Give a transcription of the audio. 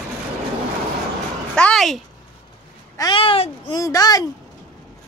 Tay! Ah, doon!